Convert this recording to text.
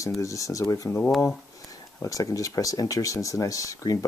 The distance away from the wall. Looks like I can just press enter since the nice green button.